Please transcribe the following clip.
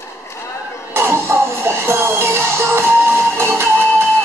Who owns the throne?